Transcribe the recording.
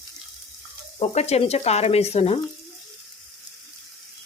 ఒక చెంచా కారం వేస్తున్నా.